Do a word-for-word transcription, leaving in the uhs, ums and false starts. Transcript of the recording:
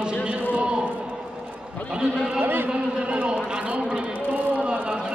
David Medrano y Carlos Guerrero, a nombre de toda la